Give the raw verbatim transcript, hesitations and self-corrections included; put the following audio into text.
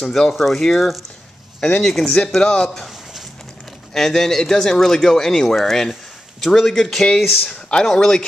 Some Velcro here, and then you can zip it up, and then it doesn't really go anywhere. And it's a really good case. I don't really